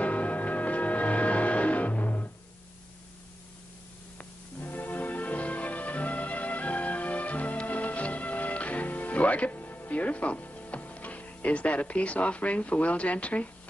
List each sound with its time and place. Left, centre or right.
0.0 s music: left
4.2 s music: left